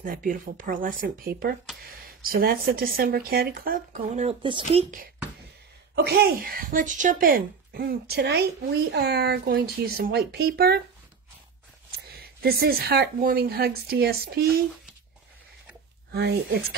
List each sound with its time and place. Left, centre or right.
0.0 s speech: right
5.9 s speech: right
12.1 s speech: right
16.1 s speech: right